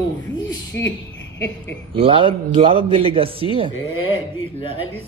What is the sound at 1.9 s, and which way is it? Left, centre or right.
A man's voice, centre.